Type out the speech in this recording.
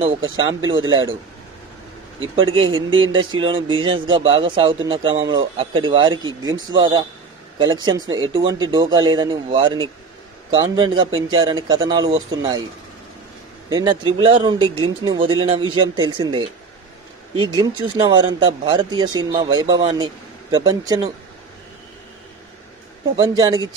ఒక షాంపిల్ వదిలాడు. ఇప్పటికే హిందీ ఇండస్ట్రీలోనూ బిజినెస్గా బాగా సాగుతున్న క్రమంలో అక్కడి వారికి గ్లింప్స్ ద్వారా కలెక్షన్స్ను ఎటువంటి డోకా లేదని వారిని కాన్ఫిడెంట్గా పెంచారని కథనాలు వస్తున్నాయి. నిన్న త్రిబులార్ నుండి గ్లింప్స్ని వదిలిన విషయం తెలిసిందే. ఈ గ్లింప్స్ చూసిన వారంతా భారతీయ సినిమా వైభవాన్ని ప్రపంచానికి.